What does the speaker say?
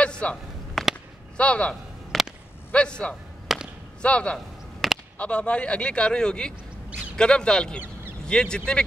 विश्राम, सावधान, विश्राम, सावधान। अब हमारी अगली कार्रवाई होगी कदम ताल की। ये जितने भी